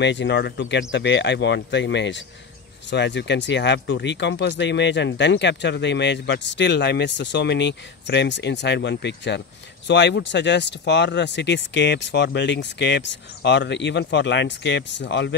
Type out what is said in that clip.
Image in order to get the way I want the image. So as you can see, I have to recompose the image and then capture the image, but still I miss so many frames inside one picture. So I would suggest for cityscapes, for buildingscapes, or even for landscapes, always